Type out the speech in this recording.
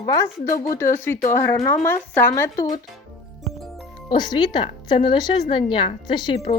Вас здобути освіту агронома саме тут. Освіта – це не лише знання, це ще й про